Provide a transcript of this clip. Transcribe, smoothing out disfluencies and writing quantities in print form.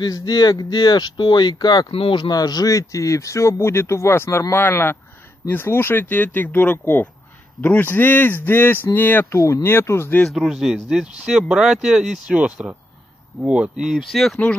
Везде, где, что и как нужно жить, и все будет у вас нормально. Не слушайте этих дураков. Друзей здесь нету, нету здесь друзей. Здесь все братья и сестры. Вот. И всех нужно.